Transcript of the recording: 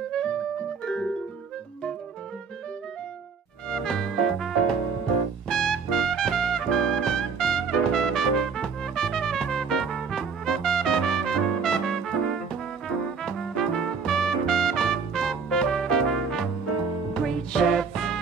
Great chefs.